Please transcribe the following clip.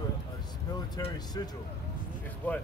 A military sigil is what?